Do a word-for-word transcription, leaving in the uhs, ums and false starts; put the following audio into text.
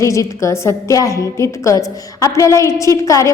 जितकं सत्य आहे तितकंच आपल्याला इच्छित कार्य.